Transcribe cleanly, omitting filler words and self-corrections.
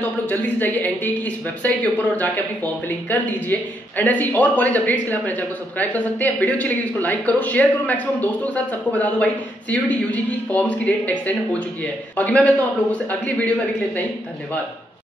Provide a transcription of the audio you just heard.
तो आप लोग जल्दी से जाइए एनटीए की इस वेबसाइट के ऊपर और जाके अपनी फॉर्म फिलिंग कर दीजिए। एंड ऐसी और कॉलेज अपडेट्स के लिए आप मेरे चैनल को सब्सक्राइब कर सकते हैं। वीडियो अच्छी लगी तो इसको लाइक करो, शेयर करो मैक्सिमम दोस्तों के साथ, सबको बता दो भाई सीयूईटी यूजी की फॉर्म्स की डेट एक्सटेंड हो चुकी है। बाकी मैं मिलता हूँ आप लोगों से अगली वीडियो में, अभी के लिए इतना ही, धन्यवाद।